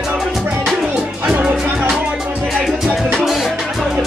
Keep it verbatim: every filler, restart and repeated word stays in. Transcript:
Love is brand new. I know it's kinda hard when your life is like a zoo. I know you're